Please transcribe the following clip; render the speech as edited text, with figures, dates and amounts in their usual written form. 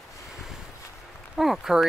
Oh, curry.